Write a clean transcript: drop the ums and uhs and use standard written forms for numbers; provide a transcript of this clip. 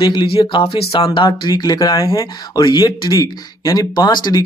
देख लीजिए, काफी शानदार ट्रिक लेकर आए हैं और ये ट्रिक यानी 5 ट्रिक।